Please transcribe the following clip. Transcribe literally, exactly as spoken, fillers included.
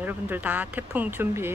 여러분들 다 태풍 준비.